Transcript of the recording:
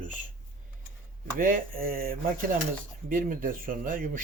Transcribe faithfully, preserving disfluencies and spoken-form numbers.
Ve e, makinamız bir müddet sonra yumuşak.